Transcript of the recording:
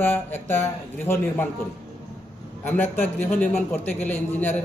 একটা গৃহ নির্মাণ করি, আমরা একটা গৃহ নির্মাণ করতে গেলে ইঞ্জিনিয়ারের।